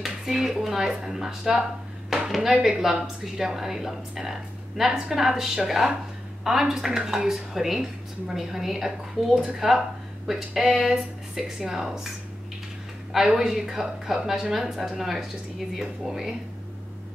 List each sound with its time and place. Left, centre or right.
0.0 s a woman's voice: centre
9.3 s speech: centre
10.2 s speech: centre
13.1 s a woman's voice: centre